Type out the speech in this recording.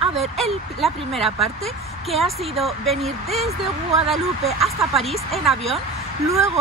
A ver la primera parte, que ha sido venir desde Guadalupe hasta París en avión. Luego